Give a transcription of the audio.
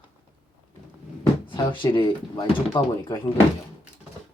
사역실이 많이 좁다 보니까 힘드네요.